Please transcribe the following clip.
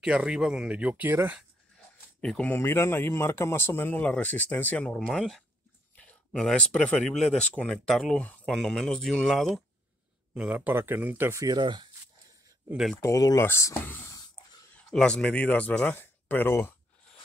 Aquí arriba donde yo quiera. Y como miran, ahí marca más o menos la resistencia normal, ¿verdad? Es preferible desconectarlo cuando menos de un lado, ¿verdad? Para que no interfiera del todo las medidas, ¿verdad? Pero